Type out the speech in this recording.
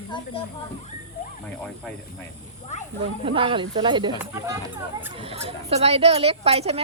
ไม่อ้อยไฟไม่ เบิ่งท่านท่ากับลินสไลเดอร์ สไลเดอร์เล็กไปใช่ไหม